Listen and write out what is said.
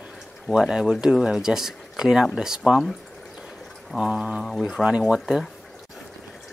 What I will do, I will just clean up the sperm with running water.